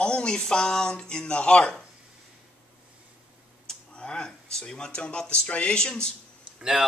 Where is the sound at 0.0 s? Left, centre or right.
Centre.